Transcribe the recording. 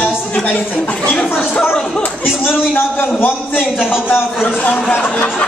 Asked to do anything. Even for this party. He's literally not done one thing to help out for his own graduation.